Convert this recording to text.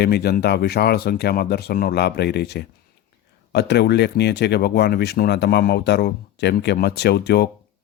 પ્રેમી જનતા વિશાળ સંખ્યામાં દર્શનનો લાભ લઈ રહી છે. અત્રે ઉલ્લેખનીય છે કે ભગવાન વિષ્ણુના તમામ અવતારો, જેમ કે મત્સ્ય ઉદ્યોગ.